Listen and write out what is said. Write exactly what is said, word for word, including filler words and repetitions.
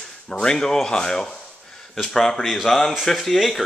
Marengo, Ohio. This property is on fifty acres.